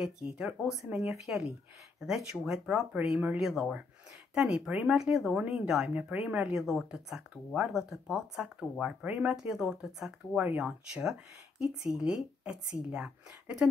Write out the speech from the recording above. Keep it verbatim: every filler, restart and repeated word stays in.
Tjetër ose me një fjali dhe quhet pra përemër lidhor. Tani, përemrat lidhor ne i ndajmë në përemra lidhor të caktuar dhe të pacaktuar. Përemrat lidhor të caktuar janë që, i cili, e cila. Le të.